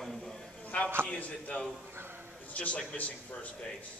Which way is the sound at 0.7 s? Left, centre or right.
Left.